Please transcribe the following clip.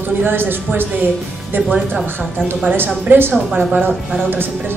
Oportunidades después de poder trabajar, tanto para esa empresa o para otras empresas.